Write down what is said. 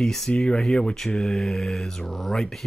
PC right here, which is right here.